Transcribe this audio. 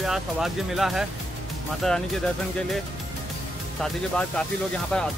आज सौभाग्य मिला है माता रानी के दर्शन के लिए। शादी के बाद काफ़ी लोग यहाँ पर।